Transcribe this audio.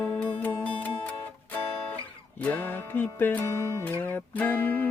อยากให้เป็นแบบนั้น